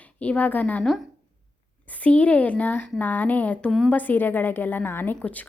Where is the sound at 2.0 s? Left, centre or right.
Left.